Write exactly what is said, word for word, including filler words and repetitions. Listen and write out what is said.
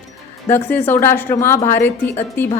દક્ષિણ સૌરાષ્ટ્રમાં ભારેથી અતિ.